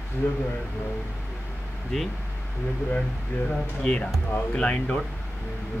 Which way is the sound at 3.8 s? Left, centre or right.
Left.